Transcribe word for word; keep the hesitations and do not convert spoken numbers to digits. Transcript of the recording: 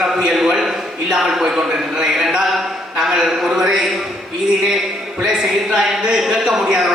இயல்புகள் இல்லாமல் போய்க் கொண்டிருக்கின்றன. ஏனென்றால் நாங்கள் ஒருவரை வீதியிலே பிழை செய்கின்றாய் என்று கேட்க முடியாத.